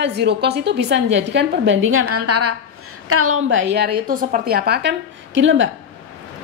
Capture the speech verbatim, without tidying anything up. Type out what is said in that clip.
Zero cost itu bisa menjadikan perbandingan antara kalau bayar itu seperti apa kan gini loh, Mbak.